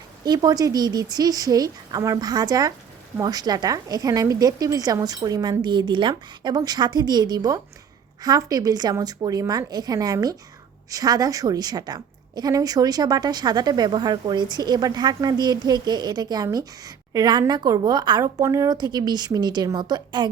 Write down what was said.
এই পর্যায়ে দিয়ে দিচ্ছি সেই আমার ভাজা মশলাটা। এখানে আমি 1.5 টেবিল চামচ পরিমাণ দিয়ে দিলাম এবং সাথে দিয়ে দিব হাফ টেবিল চামচ পরিমাণ এখানে আমি সাদা সরিষাটা। এখানে আমি সরিষা বাটা সাদাটা ব্যবহার করেছি। এবার ঢাকনা দিয়ে ঢেকে এটাকে আমি রান্না করব আরও 15 থেকে 20 মিনিটের মতো।